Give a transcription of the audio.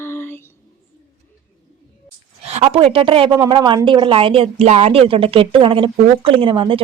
അപ്പോൾ 8:30 ആയപ്പോൾ നമ്മുടെ വണ്ടി ഇവിടെ ലാൻഡ് ചെയ്തിട്ടുണ്ട്. കെട്ട് കണക്കിന് പൂക്കൾ ഇങ്ങനെ വന്നിട്ടുണ്ട്.